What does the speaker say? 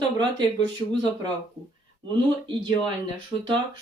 Брати як борщову заправку. Воно ідеальне, що так,